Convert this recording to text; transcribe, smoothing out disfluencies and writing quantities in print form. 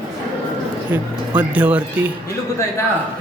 हे मध्यवर्ती.